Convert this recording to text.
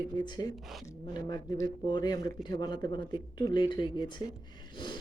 গিয়েছে, মানে মাগরিবের পরে আমরা পিঠা বানাতে বানাতে একটু লেট হয়ে গিয়েছে।